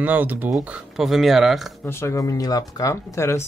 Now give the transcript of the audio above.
Notebook po wymiarach naszego minilapka. Teraz